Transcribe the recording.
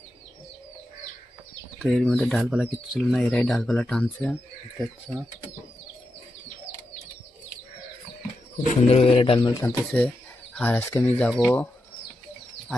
তো এর মধ্যে ডালপালা কিচ্ছু ছিল না, এরাই ডালপালা টানছে, দেখতে পাচ্ছ। খুব সুন্দরভাবে এরা ডালপালা টানতেছে। আর আজকে আমি যাব।